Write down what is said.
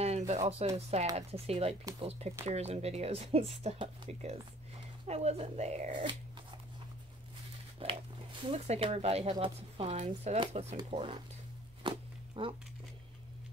But also sad to see like people's pictures and videos and stuff because I wasn't there. But it looks like everybody had lots of fun, so that's what's important. Well,